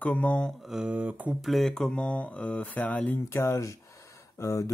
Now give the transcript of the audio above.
Comment coupler, comment faire un linkage de